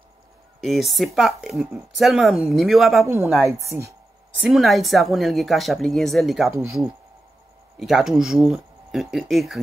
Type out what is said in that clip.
E se pa, sèlman nimewo a pa pou moun Ayiti. Si moun Ayiti a konnen l gen Cash App, li gen Zelle, li ka toujou ekri.